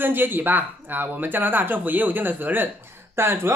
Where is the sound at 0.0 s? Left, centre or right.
Right.